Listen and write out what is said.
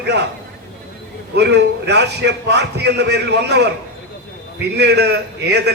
ഒരു രാഷ്ട്രീയ പാർട്ടി എന്ന പേരിൽ വന്നവർ പിന്നീട് ഏതെല്ലാം.